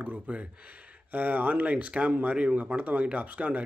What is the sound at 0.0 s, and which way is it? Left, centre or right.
A man's voice, right.